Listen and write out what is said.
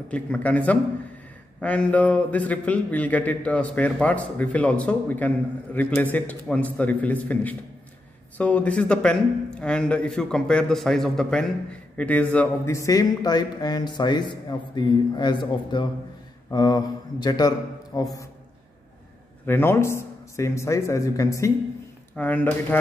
Click mechanism. And this refill, we'll get it spare parts refill also. We can replace it once the refill is finished. So this is the pen, and if you compare the size of the pen, it is of the same type and size of the as of the Jetter of Reynolds, same size as you can see, and it has.